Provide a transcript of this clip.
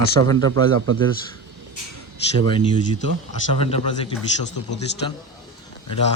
Ashraf enterprise আপনাদের সেবায় নিয়োজিত। আশরাফ এন্টারপ্রাইজ একটি বিশ্বস্ত প্রতিষ্ঠান। এটা।